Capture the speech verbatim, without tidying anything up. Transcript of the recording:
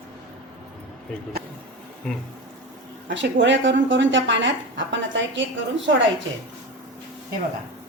एक मिनिट. हम्म. असे गोळ्या करून करून त्या पाण्यात आपण आता एक एक करून सोडायचे. हे बघा.